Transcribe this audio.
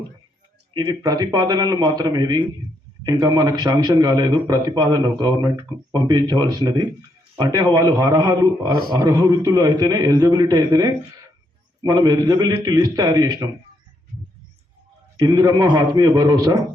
ఇది ప్రతిపాదనలు మాత్రమే, ఇది ఇంకా మనకు శాంక్షన్ కాలేదు. ప్రతిపాదన గవర్నమెంట్ పంపించవలసినది. అంటే వాళ్ళు అర్హతులు అయితేనే, ఎలిజిబిలిటీ అయితేనే మనం ఎలిజిబిలిటీ లిస్ట్ తయారు చేసినాం. ఇందిరమ్మ ఆత్మీయ భరోసా.